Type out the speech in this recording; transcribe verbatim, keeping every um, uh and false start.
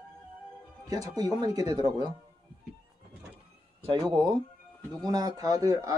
그냥 자꾸 이것만 입게 되더라고요. 자, 요거 누구나 다들